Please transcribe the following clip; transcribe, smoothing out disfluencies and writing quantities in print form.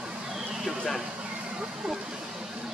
对不对？